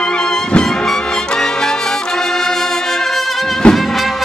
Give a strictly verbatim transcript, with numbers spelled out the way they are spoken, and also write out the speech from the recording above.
(no speech)